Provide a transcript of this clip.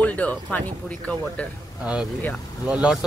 Pani puri ka water. Yeah. Lots.